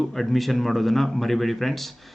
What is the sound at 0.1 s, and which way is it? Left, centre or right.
Speech, centre.